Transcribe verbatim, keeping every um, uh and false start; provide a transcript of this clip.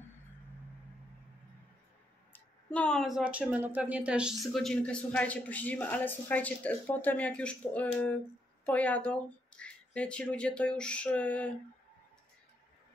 No, ale zobaczymy, no pewnie też z godzinkę, słuchajcie, posiedzimy, ale słuchajcie, te, potem jak już po, y, pojadą ci ludzie, to już y,